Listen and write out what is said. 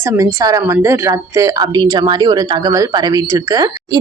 மின்சாரம் வந்து ரத்து அப்படின்ற மாதிரி ஒரு தகவல் பரவிட்டு இருக்கு.